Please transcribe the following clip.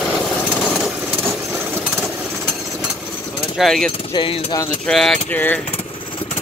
I'm gonna try to get the chains on the tractor.